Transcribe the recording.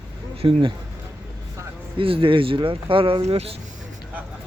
Şimdi izleyiciler karar versin.